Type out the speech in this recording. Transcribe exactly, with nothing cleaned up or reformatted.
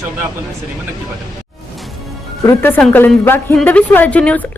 शब्द आपण हा सिनेमा नक्की बघा. वृत्तसंकलन विभाग, हिंदवी स्वराज्य न्यूज.